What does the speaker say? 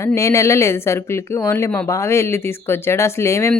నేను వెళ్ళలేదు సరుకులకి, ఓన్లీ మా బావే వెళ్ళి తీసుకొచ్చాడు. అసలు ఏమేమి